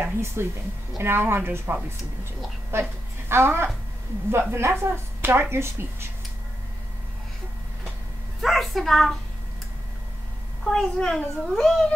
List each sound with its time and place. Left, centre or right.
0.0 s a woman's voice: right
2.7 s a woman's voice: right
8.4 s a woman's voice: centre
10.6 s a child's voice: centre